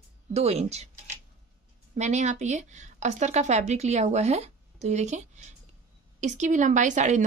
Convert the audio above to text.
2 inch. मैंने यहाँ पे ये अस्तर का फैब्रिक लिया हुआ है। तो ये देखिए, इसकी भी लंबाई 9.5